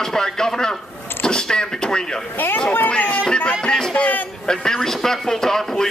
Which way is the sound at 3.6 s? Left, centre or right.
Centre.